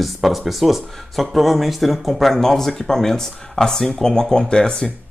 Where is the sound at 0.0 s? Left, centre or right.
Centre; by 4.9 s left.